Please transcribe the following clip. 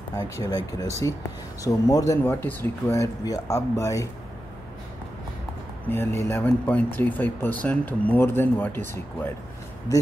Actual accuracy. So more than what is required, we are up by nearly 11.35% more than what is required. This